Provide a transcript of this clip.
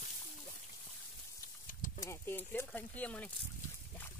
ណែទាញភ្លាមឃើញភ្លាមមកនេះ។